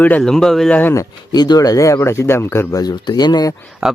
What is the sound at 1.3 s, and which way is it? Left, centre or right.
Speech, left.